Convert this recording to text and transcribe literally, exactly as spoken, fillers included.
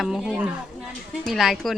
ตำมะฮุง มีหลายคน.